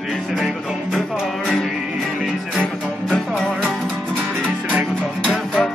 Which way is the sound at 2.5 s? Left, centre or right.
Centre.